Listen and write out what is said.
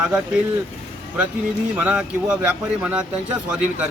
भागातील प्रतिनिधी म्हणा किंवा व्यापारी म्हणा त्यांच्या स्वाधीन करण्यात.